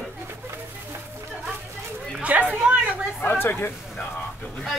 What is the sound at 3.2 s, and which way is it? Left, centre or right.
Speech, left.